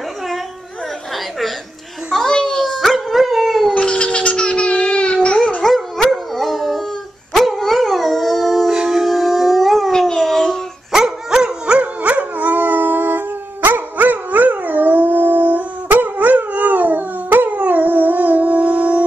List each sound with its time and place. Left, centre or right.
2.2 s a sound: centre
2.8 s dog: centre
3.7 s cat: left
4.4 s baby laughter: left
4.9 s a sound: left
5.6 s dog: centre
6.3 s howl: centre
7.3 s dog: centre
8.7 s howl: centre
9.9 s a sound: centre
10.9 s dog: centre
11.6 s dog: right
12.0 s dog: right